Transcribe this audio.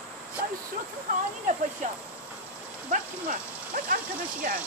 Ay suratın hali ne paşa? Bak kim var. Bak arkadaşı geldi.